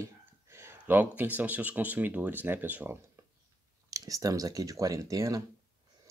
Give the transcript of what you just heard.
Logo, quem são seus consumidores, né, pessoal? Estamos aqui de quarentena.